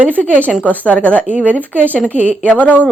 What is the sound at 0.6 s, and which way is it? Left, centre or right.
Speech, left.